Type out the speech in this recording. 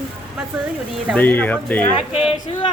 มาซื้ออยู่ดีแต่วันนี้ ดีครับดี สาเกเชื่อ